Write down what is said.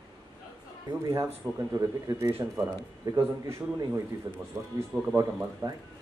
We have spoken to Hrithik, Ritesh and Farhan because उनकी शुरू नहीं हुई थी फिल्म उस वक्त। We spoke about a month back.